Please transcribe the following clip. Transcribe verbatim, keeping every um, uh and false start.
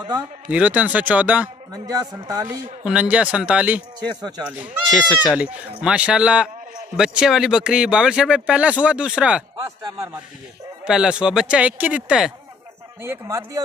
Zero तीन सौ चौदह उनंजा संताली उनंजा संताली छः सौ चालीस छः सौ चालीस। माशाल्लाह बच्चे वाली बकरी। बाबल शेर भाई, पहला सुआ दूसरा? फर्स्ट टाइमर मादी है। पहला सुआ। बच्चा एक ही दिता है? नहीं, एक मादी।